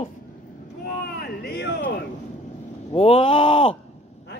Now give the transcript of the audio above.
Boah, Leon! Wow!